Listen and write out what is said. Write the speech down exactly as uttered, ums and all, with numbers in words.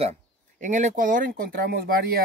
En el Ecuador encontramos varias